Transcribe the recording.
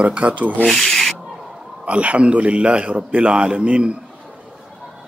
Barakatuhu. Alhamdulillahi rabbil alamin.